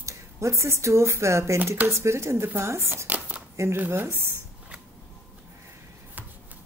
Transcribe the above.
What's this Two of Pentacles, Spirit, in the past, in reverse?